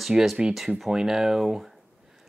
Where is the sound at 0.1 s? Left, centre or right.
Centre.